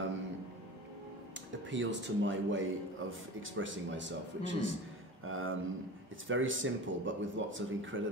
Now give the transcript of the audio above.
appeals to my way of expressing myself, which is it's very simple, but with lots of